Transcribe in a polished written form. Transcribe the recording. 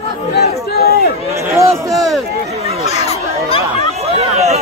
Justin!